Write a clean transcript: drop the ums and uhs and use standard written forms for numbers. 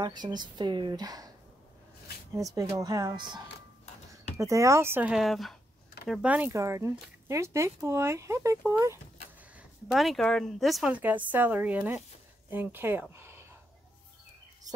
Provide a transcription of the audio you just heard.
And his food in his big old house. But they also have their bunny garden. There's Big Boy. Hey, Big Boy. Bunny garden. This one's got celery in it and kale.